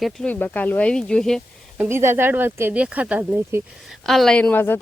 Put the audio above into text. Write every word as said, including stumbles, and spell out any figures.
કેટલું બકાલું આવી ગયું છે. બીજા ઝાડવા કંઈ દેખાતા જ નથી. આ લાઈનમાં.